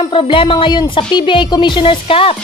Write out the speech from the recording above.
Problema ngayon sa PBA Commissioner's Cup.